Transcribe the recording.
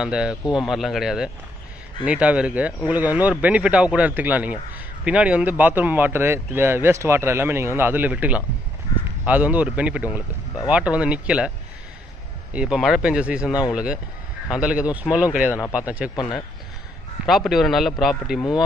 அந்த கூவம் மாதிரிலாம் கிடையாது, நீட்டாகவே இருக்குது. உங்களுக்கு இன்னொரு பெனிஃபிட்டாக கூட எடுத்துக்கலாம். நீங்கள் பின்னாடி வந்து bathroom water, waste water எல்லாமே நீங்கள் வந்து அதில் விட்டுக்கலாம். அது வந்து ஒரு பெனிஃபிட் உங்களுக்கு. வாட்டர் வந்து நிற்கலை. இப்போ மழை பெஞ்ச சீசன் தான் உங்களுக்கு, அந்தளவுக்கு எதுவும் ஸ்மெல்லும் கிடையாது. நான் பார்த்தேன், செக் பண்ணேன். ப்ராப்பர்ட்டி ஒரு நல்ல ப்ராப்பர்ட்டி.